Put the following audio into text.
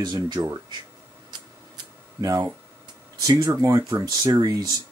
As in George. Now, since we're going from series